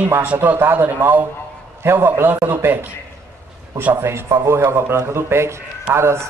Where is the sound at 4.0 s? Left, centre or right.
Right.